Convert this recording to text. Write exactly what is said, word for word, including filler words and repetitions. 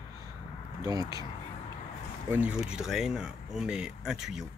Donc, au niveau du drain, on met un tuyau.